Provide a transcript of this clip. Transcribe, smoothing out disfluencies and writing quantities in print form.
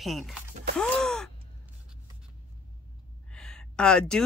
Pink. Do